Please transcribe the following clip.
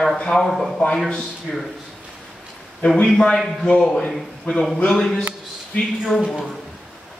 Our power, but by your Spirit. That we might go in with a willingness to speak your word.